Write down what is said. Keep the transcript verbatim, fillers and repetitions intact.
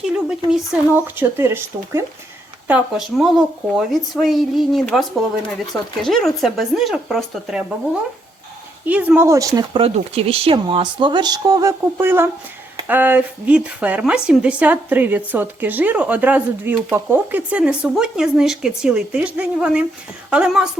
Любить мій синок, чотири штуки. Також молоко від своєї лінії, два з половиною відсотки жиру, це без знижок, просто треба було. І з молочних продуктів іще масло вершкове купила від Ферма, сімдесят три відсотки жиру, одразу дві упаковки. Це не суботні знижки, цілий тиждень вони. Але масло